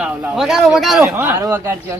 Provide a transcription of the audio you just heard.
વગાડો વગાડો. સારું વગાડજો.